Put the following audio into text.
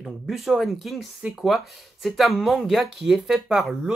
Donc Busou Renkin, c'est quoi? C'est un manga qui est fait par